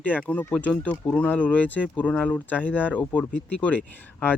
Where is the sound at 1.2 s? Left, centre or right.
Left.